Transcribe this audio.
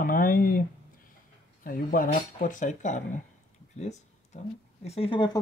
E aí o barato pode sair caro, né? Beleza? Então, isso aí você vai fazer.